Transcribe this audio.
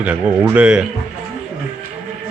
되고 원래.